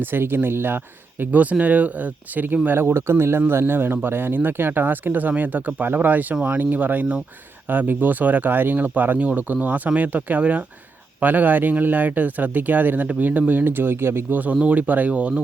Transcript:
അനുസരിക്കുന്നില്ല. Big ബോസിനൊരു ശരിക്കും വില കൊടുക്കുന്നില്ലെന്ന് തന്നെ വേണം പറയാൻ. ഇന്നൊക്കെ ആ ടാസ്കിന്റെ സമയത്തൊക്കെ പല പ്രാവശ്യം വാണിങ് പറയുന്നു, ബിഗ് ബോസ് ഓരോ കാര്യങ്ങൾ പറഞ്ഞു കൊടുക്കുന്നു. ആ സമയത്തൊക്കെ അവർ പല കാര്യങ്ങളിലായിട്ട് ശ്രദ്ധിക്കാതിരുന്നിട്ട് വീണ്ടും വീണ്ടും ചോദിക്കുക, ബിഗ് ബോസ് ഒന്നുകൂടി പറയുമോ, ഒന്ന്.